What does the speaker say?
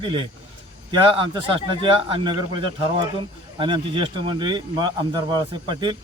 दिले. त्या आमच्या शासनाच्या आणि नगरपालिकेच्या ठरावातून आणि आमची ज्येष्ठ मंडळी आमदार बाळासाहेब पाटील.